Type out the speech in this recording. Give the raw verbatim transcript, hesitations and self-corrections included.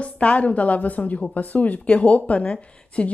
Gostaram da lavação de roupa suja? Porque roupa, né? Se